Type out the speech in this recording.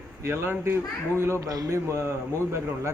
ఎలాంటి మూవీలో మీ movie background.